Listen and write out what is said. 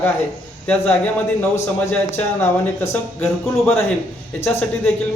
आहे, त्या जागेमध्ये नऊ समाजाच्या नावाने कसं घरकुल उभं राहील याच्यासाठी देखील.